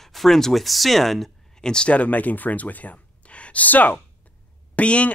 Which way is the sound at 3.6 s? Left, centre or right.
Left.